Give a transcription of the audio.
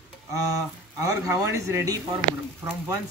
Our ghavan is ready from one.